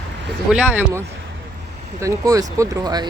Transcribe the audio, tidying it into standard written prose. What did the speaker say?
Гуляємо з донькою, з подругою.